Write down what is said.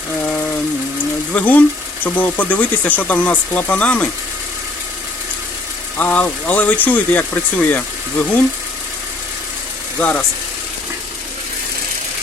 Двигун, щоб подивитися, що там у нас з клапанами. Але ви чуєте, як працює двигун. Зараз.